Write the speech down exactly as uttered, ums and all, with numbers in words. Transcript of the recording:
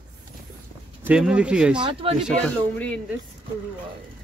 Same नहीं दिख रही guys. Smart वाली लोमड़ी in this world.